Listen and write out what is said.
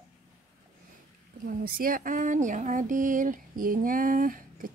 Kemanusiaan yang adil, Y-nya.